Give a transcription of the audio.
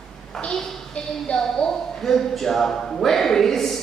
It's in the book. Good job. Where is